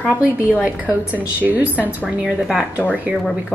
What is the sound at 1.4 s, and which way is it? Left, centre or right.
Speech, right.